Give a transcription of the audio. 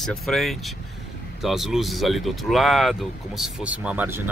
À frente, então as luzes ali do outro lado, como se fosse uma marginal.